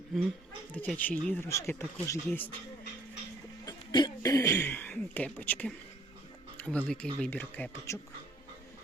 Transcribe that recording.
Дитячі іграшки також є. Кепочки. Великий вибір кепочок.